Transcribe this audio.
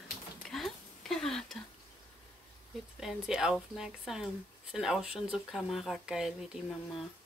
Gell, Karate? Jetzt werden sie aufmerksam. Sind auch schon so kamerageil wie die Mama.